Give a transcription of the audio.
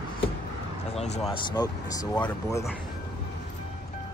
That's the only reason why I smoke. It's the water boiling.